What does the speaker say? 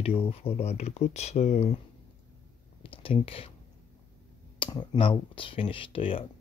ቪዲዮ follow አድርጉት። Think now it's finished, yeah.